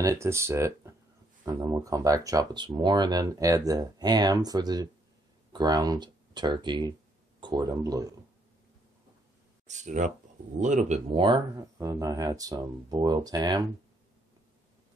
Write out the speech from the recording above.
Minute to sit, and then we'll come back, chop it some more, and then add the ham for the ground turkey cordon bleu. Mixed it up a little bit more, and I had some boiled ham.